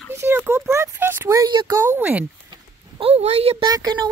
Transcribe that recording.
Is it a good breakfast? Where are you going? Oh, why are you backing away?